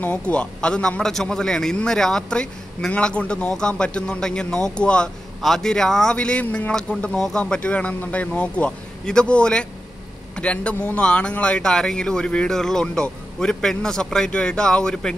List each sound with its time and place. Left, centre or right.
0.0 s a man's voice: centre